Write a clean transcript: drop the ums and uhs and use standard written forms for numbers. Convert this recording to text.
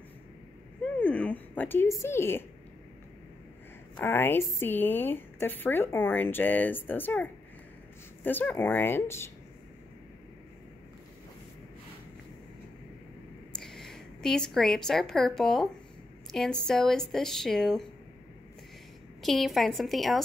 What do you see? I see the fruit oranges. Those are orange. These grapes are purple, and so is this shoe. Can you find something else?